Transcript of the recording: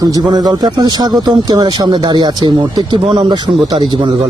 জীবনের গল্পে আপনাদের স্বাগতম। ক্যামেরার সামনে দাঁড়িয়ে আছে এই মুহূর্তে একটি বোন, আমরা শুনবো তারই জীবনের গল্প।